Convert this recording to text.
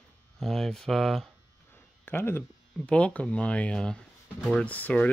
I've got the bulk of my boards sorted.